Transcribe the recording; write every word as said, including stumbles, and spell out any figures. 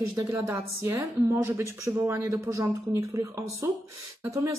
Degradacje, może być przywołanie do porządku niektórych osób, natomiast